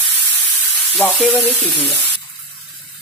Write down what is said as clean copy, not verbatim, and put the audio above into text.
वाफेवर हे शिजवूया.